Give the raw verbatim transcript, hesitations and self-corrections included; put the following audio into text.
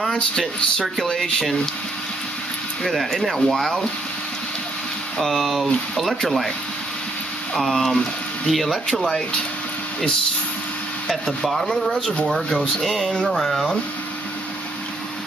Constant circulation. Look at that, isn't that wild? Of electrolyte. Um, the electrolyte is at the bottom of the reservoir, goes in and around.